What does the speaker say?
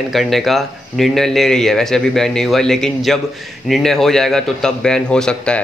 करने का निर्णय ले रही है। वैसे अभी बैन नहीं हुआ है, लेकिन जब निर्णय हो जाएगा तो तब बैन हो सकता है।